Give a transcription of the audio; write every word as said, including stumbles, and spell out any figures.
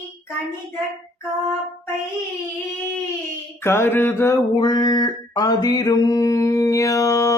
கணிதக் காப்பை. கருத உள் அதிரும்.